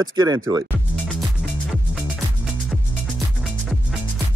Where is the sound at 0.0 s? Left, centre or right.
Centre.